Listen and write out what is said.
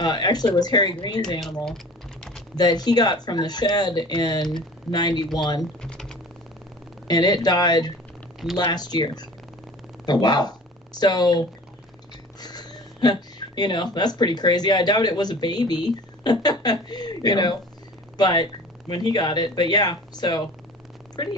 Actually, it was Harry Green's animal that he got from the shed in 91, and it died last year. Oh, wow. So, you know, that's pretty crazy. I doubt it was a baby, you know, but when he got it. But yeah, so pretty.